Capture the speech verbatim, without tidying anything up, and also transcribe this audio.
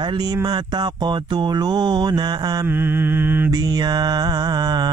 لم تقتلون أنبياء.